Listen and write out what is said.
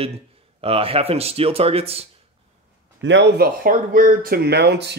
Half-inch steel targets. Now the hardware to mount